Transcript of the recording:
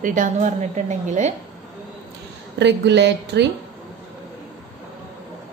റിഡ എന്ന് പറഞ്ഞിട്ടുണ്ടെങ്കിൽ റെഗുലേറ്ററി.